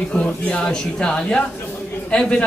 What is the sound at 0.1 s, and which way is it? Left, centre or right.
Speech, centre.